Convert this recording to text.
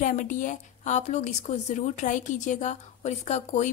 Remedy है, आप लोग इसको ज़रूर ट्राई कीजिएगा और इसका कोई।